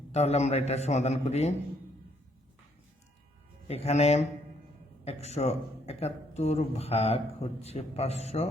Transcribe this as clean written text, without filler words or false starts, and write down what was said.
তাহলে আমরা এটা সমাধান করি। এখানে 171 ভাগ হচ্ছে 500।